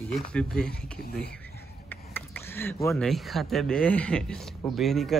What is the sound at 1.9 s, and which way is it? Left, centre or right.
Speech, centre.